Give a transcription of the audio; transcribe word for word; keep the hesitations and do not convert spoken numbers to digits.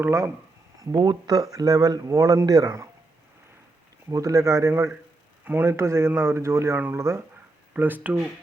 ഉള്ള booth level വോളണ്ടിയറാണ്. ബൂത്തിലെ കാര്യങ്ങൾ monitor ചെയ്യുന്ന ഒരു ജോലിയാണുള്ളത്. Plus two.